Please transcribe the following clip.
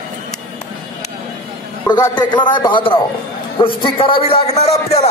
गुडघा टेकला नाही बहादराव, कुस्ती करावी लागणार आपल्याला.